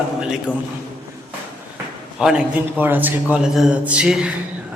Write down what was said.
আসসালামু আলাইকুম। অনেকদিন পর আজকে কলেজে যাচ্ছি।